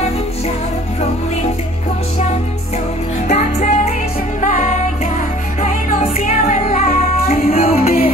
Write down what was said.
เจ้าพรหมลิขิตของฉันส่งรักเธอให้ฉันมาอย่าให้ต้องเสียเวลา Cupid.